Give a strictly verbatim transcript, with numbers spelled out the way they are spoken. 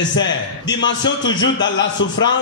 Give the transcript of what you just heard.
Dimension toujours dans la souffrance.